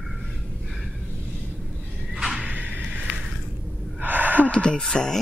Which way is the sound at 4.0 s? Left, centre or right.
Right.